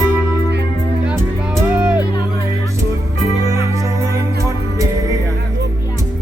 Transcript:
สุดคืนแสนคนดี